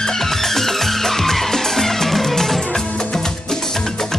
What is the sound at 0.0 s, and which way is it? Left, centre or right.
Music, centre.